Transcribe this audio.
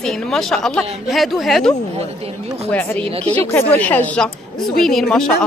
ما شاء الله. هادو واعرين كيجيوك هادو الحاجة زوينين ما شاء.